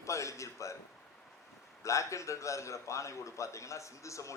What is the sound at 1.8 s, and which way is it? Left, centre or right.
A man's voice, left.